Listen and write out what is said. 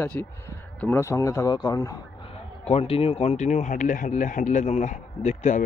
আছি, তোমরা সঙ্গে থাকো, কারণ কন্টিনিউ কন্টিনিউ হাঁটলে হাঁটলে হাঁটলে তোমরা দেখতে পাবে।